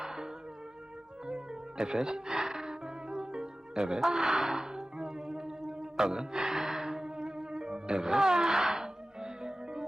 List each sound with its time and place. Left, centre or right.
0.0 s music: centre
1.9 s music: centre
3.9 s music: centre